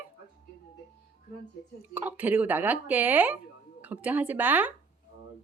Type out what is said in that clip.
꼭 데리고 나갈게. 걱정하지 마.